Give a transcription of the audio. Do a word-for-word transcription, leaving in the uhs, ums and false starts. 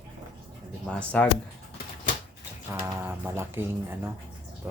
Alimasag. Tsaka malaking ano, ito.